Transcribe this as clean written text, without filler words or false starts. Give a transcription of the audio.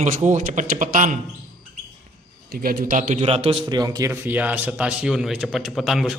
Bosku, cepet-cepetan. 3.700.000 free ongkir via stasiun. Wes cepet-cepetan bosku.